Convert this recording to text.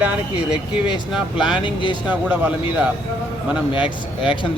దానికి రెక్కి వేసినా, ప్లానింగ్ చేసినా కూడా వాళ్ళ మీద మనం యాక్షన్.